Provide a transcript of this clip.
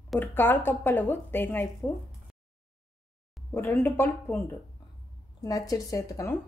ஒரு 1/4 கப் அளவு தேங்காய் பூ, ஒரு 2 பல் பூண்டு நச்சுட்டு சேர்த்துக்கணும்.